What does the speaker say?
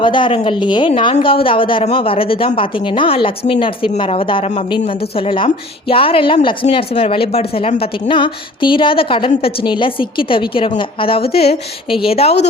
அவதாரங்கள்லேயே நான்காவது அவதாரமாக வர்றது தான் பார்த்தீங்கன்னா லக்ஷ்மி நரசிம்மர் அவதாரம் அப்படின்னு வந்து சொல்லலாம். யாரெல்லாம் லக்ஷ்மி நரசிம்மர் வழிபாடு செய்யலாம்னு பார்த்தீங்கன்னா, தீராத கடன் பிரச்சனையில் சிக்கி தவிக்கிறவங்க, அதாவது ஏதாவது